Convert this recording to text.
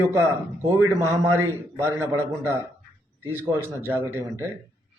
యొక్క కోవిడ్ మహమ్మారి బారిన పడకుండా తీసుకోవాల్సిన జాగ్రత్త ఏమంటే,